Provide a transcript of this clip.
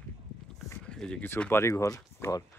এই যে কিছু বাড়ি ঘর।